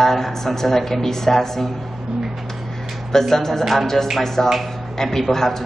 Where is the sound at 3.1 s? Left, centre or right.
Centre.